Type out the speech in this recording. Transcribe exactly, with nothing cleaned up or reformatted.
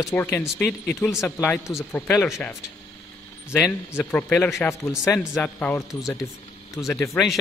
Torque and speed, it will supply to the propeller shaft. Then the propeller shaft will send that power to the, dif- to the differential.